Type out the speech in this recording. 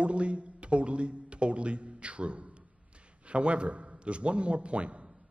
Totally, totally, totally true. However, there's one more point.